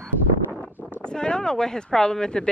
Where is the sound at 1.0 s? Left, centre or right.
Centre.